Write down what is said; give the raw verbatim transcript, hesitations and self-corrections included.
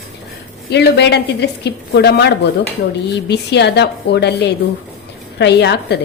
ಎಳ್ಳು ಬೇಡ ಅಂತಿದ್ರೆ ಸ್ಕಿಪ್ ಕೂಡ ಮಾಡ್ಬೋದು. ನೋಡಿ, ಈ ಬಿಸಿಯಾದ ಓಡಲ್ಲೇ ಇದು ಫ್ರೈ ಆಗ್ತದೆ.